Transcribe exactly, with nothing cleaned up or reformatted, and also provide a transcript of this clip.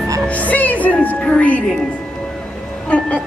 Season's greetings.